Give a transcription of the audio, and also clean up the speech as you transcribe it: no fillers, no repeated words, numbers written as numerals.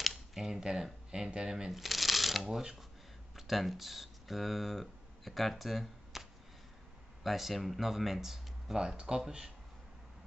É inteiramente convosco. Portanto, a carta vai ser novamente Valete de Copas.